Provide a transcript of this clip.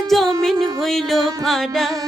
জমিন হইল ফাডা।